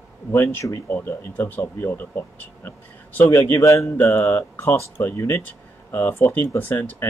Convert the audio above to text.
When should we order in terms of reorder point? Yeah. So we are given the cost per unit, 14%